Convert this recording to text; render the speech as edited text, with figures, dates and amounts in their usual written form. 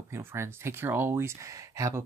Filipino friends. Take care always. Have a